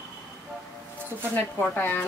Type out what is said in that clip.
Super net കോട്ടയാണ്.